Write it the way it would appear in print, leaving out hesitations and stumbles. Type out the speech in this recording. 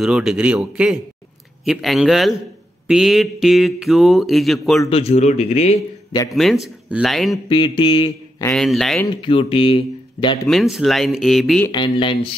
0 degree. Okay. If angle PTQ is equal to 0 degree, that means line PT and line QT, that means line AB and line